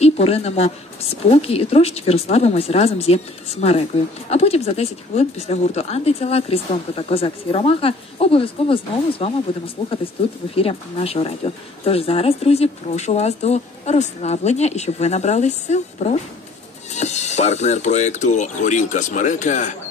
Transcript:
І поринемо в спокій і трошечки розслабимось разом зі Смерекою. А потім за 10 хвилин після гурту «Антитіла», Крістонко та Козак Сіромаха обов'язково знову з вами будемо слухатись тут в ефірі нашого радіо. Тож зараз, друзі, прошу вас до розслаблення і щоб ви набрались сил. Прошу. Партнер проекту «Горілка Смерека».